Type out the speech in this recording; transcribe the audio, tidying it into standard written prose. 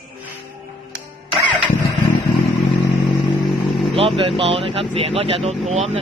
รอบเดินเบานะครับ เสียงก็จะท้วมๆนะ